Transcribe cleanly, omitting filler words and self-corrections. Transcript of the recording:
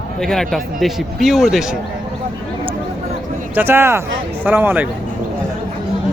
এখানে একটা আছে দেশি, পিওর দেশি। চাচা সালাম আলাইকুম।